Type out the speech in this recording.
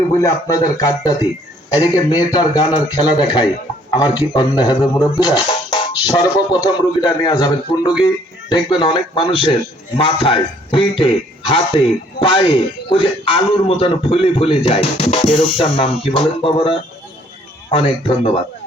বলে আপনাদের কার্ডটা দিই, এদিকে মেয়েটার গান আর খেলা দেখাই, আমার কি অন্যায় হবে মুরব্বীরা? সর্বপ্রথম রোগীটা নিয়ে যাবেন কোন রোগী? দেখবেন অনেক মানুষের মাথায়, পিঠে, হাতে, পায়ে ওই যে আলুর মতন ফুলে ফুলে যায়, এ রোগটার নাম কি বলেন বাবারা? অনেক ধন্যবাদ।